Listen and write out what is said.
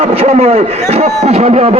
সময় শক্তিশালী হবে।